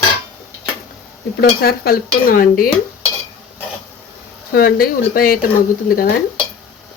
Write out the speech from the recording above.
ఇప్పుడు ఒకసారి కలుపుకుందామండి. చూడండి, ఉల్లిపాయ అయితే మగ్గుతుంది కదా.